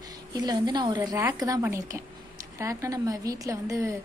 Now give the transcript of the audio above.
இதில் வந்து நான் ஒரு ரேக்கு தான் பண்ணியிருக்கேன். ரேக்னால் நம்ம வீட்டில் வந்து